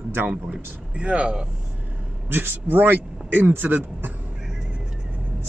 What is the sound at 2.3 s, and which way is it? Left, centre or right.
Speech, right.